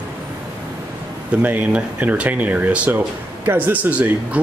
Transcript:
The main entertaining area. So guys, this is a